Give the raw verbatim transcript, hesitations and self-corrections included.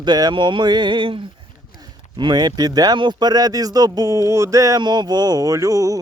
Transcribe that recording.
Будемо ми. Ми підемо вперед і здобудемо волю.